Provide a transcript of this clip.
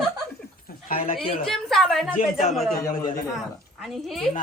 खायला केळं. जिम चालू आहे ना जिम चालू आहे त्याच्यामुळं. त्याच्यामुळे दिले मला. आणि ही.